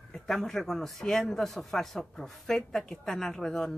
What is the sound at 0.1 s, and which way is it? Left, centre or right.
Speech, centre.